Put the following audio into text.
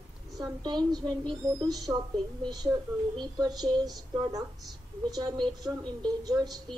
Sometimes when we go to shopping, we purchase products which are made from endangered species.